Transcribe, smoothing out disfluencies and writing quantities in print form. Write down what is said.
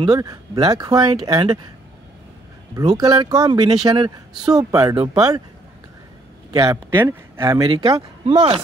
Black, white and blue color কম্বিনেশনের super duper Captain America mask.